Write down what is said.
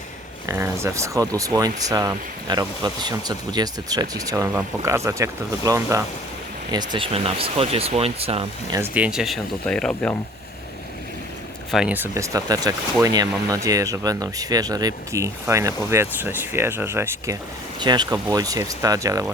Ze wschodu słońca, rok 2023. Chciałem Wam pokazać, jak to wygląda. Jesteśmy na wschodzie słońca, zdjęcia się tutaj robią. Fajnie sobie stateczek płynie, mam nadzieję, że będą świeże rybki, fajne powietrze, świeże, rześkie. Ciężko było dzisiaj wstać, ale